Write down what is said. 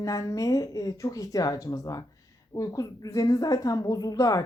Dinlenmeye çok ihtiyacımız var. Uyku düzeni zaten bozuldu artık.